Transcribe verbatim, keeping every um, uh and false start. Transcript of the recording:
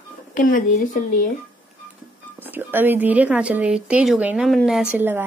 कितना धीरे चल रही है। अभी धीरे कहाँ चल रही है, तेज हो गई ना, मैंने ऐसे लगाया।